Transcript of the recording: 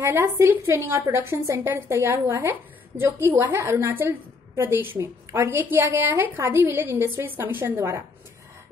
पहला silk training और production centre तैयार हुआ है जो कि हुआ है अरुणाचल प्रदेश में, और ये किया गया है खादी village industries commission द्वारा।